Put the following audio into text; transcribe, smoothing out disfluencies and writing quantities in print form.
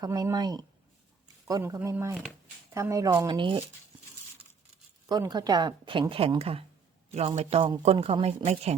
เขาไม่ไหม้ ก้นเขาไม่ไหม้ถ้าไม่ลองอันนี้ ก้นเขาจะแข็งแข็งค่ะ ลองใบตองก้นเขาไม่แข็ง